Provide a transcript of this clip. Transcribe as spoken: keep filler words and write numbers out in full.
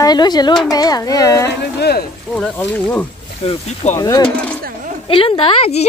Ai luôn sẽ luôn mấy à đi. Ô đấy, ở luôn. Ừ, phí bỏ nữa. Ai luôn đó, gì.